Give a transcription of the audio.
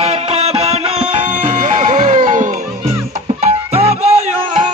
পাবন।